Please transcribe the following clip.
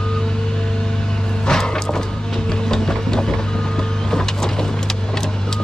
(no speech)